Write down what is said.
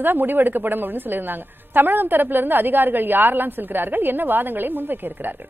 தான் முடிவெடுக்கப்படும் அப்படின்னு சொல்லியிருந்தாங்க. தமிழகம் தரப்பிலிருந்து அதிகாரிகள் யாரெல்லாம் செல்கிறார்கள், என்ன வாதங்களை முன்வைக்க இருக்கிறார்கள்?